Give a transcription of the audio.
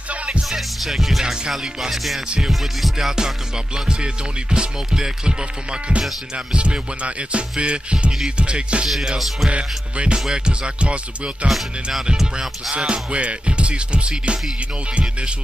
Check it out, Cali stands here, Willie style, talking about blunts here. Don't even smoke there. Clip up from my congestion atmosphere when I interfere. You need to take this shit elsewhere or anywhere, cause I cause the real thoughts in and out and around, plus everywhere. MCs from CDP, you know the initials.